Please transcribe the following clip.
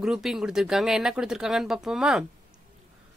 Grouping கொடுத்துருக்காங்க. என்ன கொடுத்துருக்காங்கன்னு பார்ப்போமா?